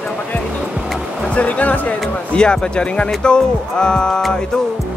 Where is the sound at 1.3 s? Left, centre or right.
Left.